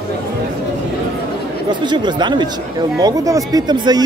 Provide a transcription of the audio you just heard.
Gospođo Grozdanović, jel mogu da vas pitam za